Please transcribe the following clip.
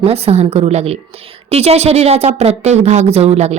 सहन करू लागली. तिच्या शरीराचा प्रत्येक भाग जळू लागला.